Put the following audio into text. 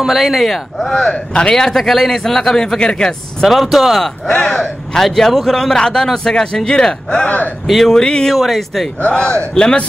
Malaynayaa akhyaarta kale inaysan la qabin fekerkaas, sababtoo ah Xaaji Abuukar Cumar Caddaan oo 90 jira iyo weriyihii waraystay lama.